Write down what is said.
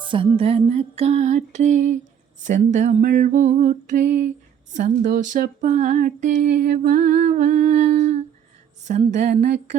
சந்தன காற்றே செந்தமிழ் ஊற்றே சந்தோஷ பாட்டே வா வா. சந்தன.